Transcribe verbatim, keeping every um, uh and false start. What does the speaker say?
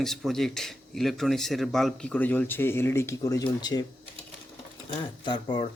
Project, ইলেকট্রনিক্সের bulb কী করে জ্বলছে, এলইডি কী করে জ্বলছে, হ্যাঁ, তারপর।